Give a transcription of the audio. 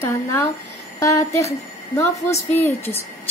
Canal para ter novos vídeos.